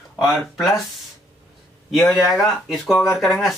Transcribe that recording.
और प्लस ये हो जाएगा, इसको अगर करेंगे।